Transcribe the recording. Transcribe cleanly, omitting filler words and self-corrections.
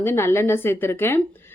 வந்து நல்லெண்ணெய் சேர்த்துருக்கேன்.